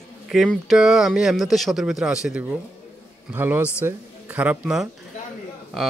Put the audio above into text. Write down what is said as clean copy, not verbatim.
ক্রিমটা আমি এমনিতে শতের ভিতরে 80 দিব, ভালো আছে, খারাপ না।